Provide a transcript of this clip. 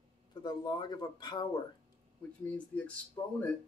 For the log of a power, which means the exponent.